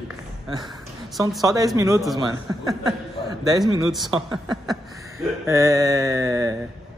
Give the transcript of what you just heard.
São só 10 minutos, mano. 10 minutos só.